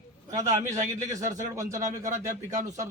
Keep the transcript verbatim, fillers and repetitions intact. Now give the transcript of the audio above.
पण आता आम्ही सांगितले की सरसकट पंचनामे करा, त्या पिकानुसार.